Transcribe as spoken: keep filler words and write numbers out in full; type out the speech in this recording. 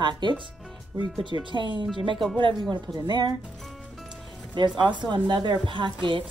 Pocket where you put your change, your makeup, whatever you want to put in there. There's also another pocket.